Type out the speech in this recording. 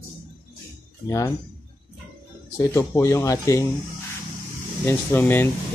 Yan. So ito po yung ating instrument.